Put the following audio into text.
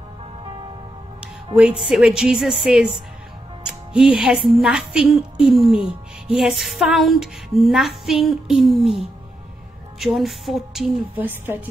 Where Jesus says, "He has nothing in me. He has found nothing in me." John 14 verse 30.